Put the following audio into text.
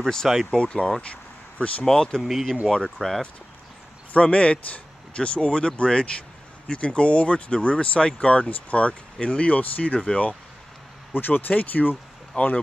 Riverside boat launch for small to medium watercraft. From it, just over the bridge, you can go over to the Riverside Gardens Park in Leo Cedarville, which will take you on a